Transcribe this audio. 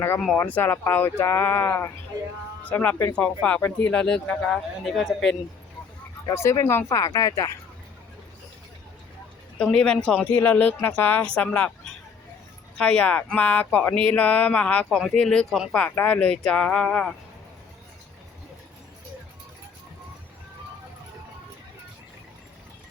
แล้วก็หมอนซาลาเปาจ้า สำหรับเป็นของฝากเป็นที่ระลึกนะคะ อันนี้ก็จะเป็น เดี๋ยวซื้อเป็นของฝากได้จ้ะ ตรงนี้เป็นของที่ระลึกนะคะสำหรับ ใครอยากมาเกาะนี้แล้วมาหาของที่ระลึกของฝากได้เลยจ้า